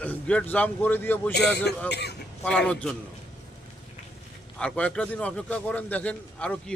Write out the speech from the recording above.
Gate জাম করে দিয়ে বসে আছে পালানোর জন্য। আর কয়েকটা দিন অপেক্ষা করেন, দেখেন আরও কি।